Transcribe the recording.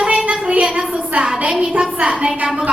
ให้นักเรียนนักศึกษาได้มีทักษะในการประกอบ